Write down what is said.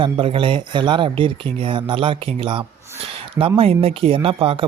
நண்பர்களே, எல்லாரும் எப்படி இருக்கீங்க? நல்லா இருக்கீங்களா? நம்ம இன்னைக்கு என்ன பார்க்க